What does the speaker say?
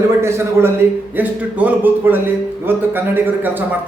Railway ಸ್ಟೇಷನ್ಗಳಲ್ಲಿ, ಎಷ್ಟು toll ಬೂತ್ಗಳಲ್ಲಿ ಇವತ್ತು ಕನ್ನಡಿಗರು ಕೆಲಸ ಮಾಡ್ತಾ.